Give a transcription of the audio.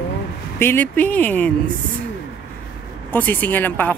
Philippines. Kung sisingalan pa ako.